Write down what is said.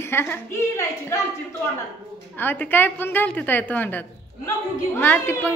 इलायची घालतील तोंडात. अहो, ते काय पण घालते ताई तोंडात. नको घेऊ. माती पण.